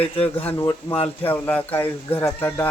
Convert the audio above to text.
इथं घाणवट माल ठेवला, काय घरातला.